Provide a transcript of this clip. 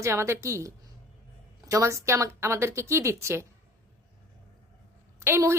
আমাদের কি, সমাজকে আমাদেরকে কি দিচ্ছে? এই মহিলা।